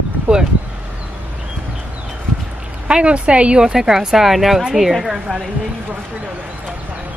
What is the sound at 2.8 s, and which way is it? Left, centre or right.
Speech, right.